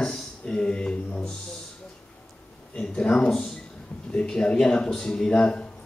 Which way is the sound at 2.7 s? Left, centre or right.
Centre.